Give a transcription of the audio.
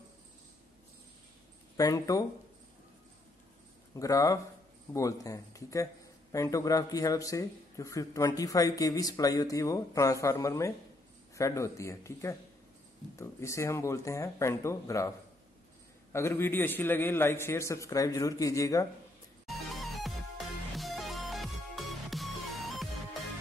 Pantograph बोलते हैं, ठीक है। पेंटोग्राफ की हेल्प से जो 25 kV supply होती है वो ट्रांसफार्मर में फेड होती है, ठीक है। तो इसे हम बोलते हैं पेंटोग्राफ। अगर वीडियो अच्छी लगे like share subscribe जरूर कीजिएगा।